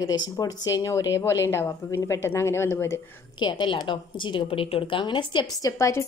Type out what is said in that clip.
ഏകദേശം പൊടിച്ച് കഴിഞ്ഞാൽ ഒരേപോലെ ഉണ്ടാവും. അപ്പോൾ പിന്നെ പെട്ടെന്ന് അങ്ങനെ വന്നു പോയത്. ഓക്കെ, അതല്ല കേട്ടോ, ജീരകപ്പൊടി ഇട്ട് കൊടുക്കുക. അങ്ങനെ സ്റ്റെപ്പ് സ്റ്റെപ്പായിട്ട്.